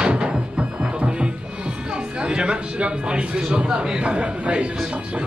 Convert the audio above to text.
Jedziemy?